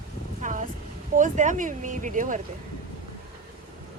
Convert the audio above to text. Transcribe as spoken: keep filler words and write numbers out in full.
हा, पोज द्या, मी मी व्हिडिओ करते.